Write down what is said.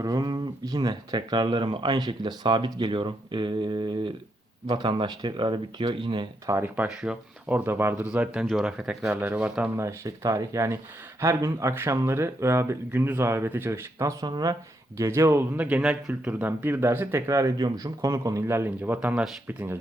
Yine tekrarlarımı aynı şekilde sabit geliyorum. Vatandaş tekrarı bitiyor. Yine tarih başlıyor. Orada vardır zaten coğrafya tekrarları, vatandaşlık, tarih. Yani her gün akşamları ÖAB, gündüz ÖABT çalıştıktan sonra gece olduğunda genel kültürden bir dersi tekrar ediyormuşum. Konu konu ilerleyince, vatandaşlık bitince.